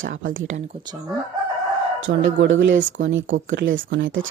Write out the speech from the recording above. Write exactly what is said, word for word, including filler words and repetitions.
చేపలు తీయడానికి వచ్చాము. చూడండి, గొడుగులు వేసుకొని కొక్కిర్లు వేసుకొని అయితే.